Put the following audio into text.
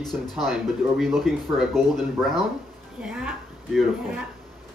Some time, but are we looking for a golden brown? Yeah. Beautiful. Yeah.